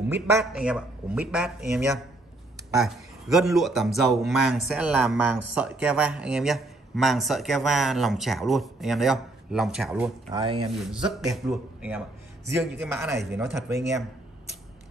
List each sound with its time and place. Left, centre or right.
0.1 s a man's voice: centre
10.3 s speech: centre
11.1 s a man's voice: centre